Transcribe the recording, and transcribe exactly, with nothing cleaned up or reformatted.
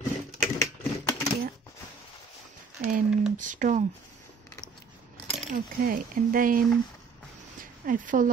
Yeah, and strong. Okay, and then I follow.